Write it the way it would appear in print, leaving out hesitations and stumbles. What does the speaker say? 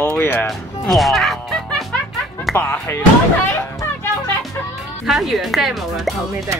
嘢！哇，好霸氣啊！救命！嚇完真係冇啦，後尾真係。